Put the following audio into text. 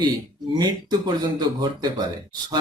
মৃত্যু পর্যন্ত ঘটতে পারে।